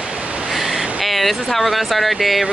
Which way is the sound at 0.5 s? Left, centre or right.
Centre.